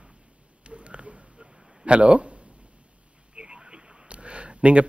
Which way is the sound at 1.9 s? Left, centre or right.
Right.